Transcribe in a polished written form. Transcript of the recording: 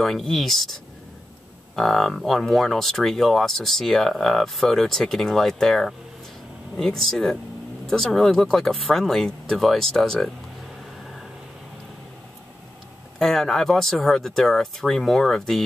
Going east on Wornall Street, you'll also see a photo ticketing light there. And you can see that it doesn't really look like a friendly device, does it? And I've also heard that there are three more of